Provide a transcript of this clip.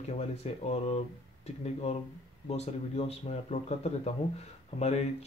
के हवाले से और टेक्निक और बहुत सारी वीडियोस मैं अपलोड करता रहता हूँ। हमारे।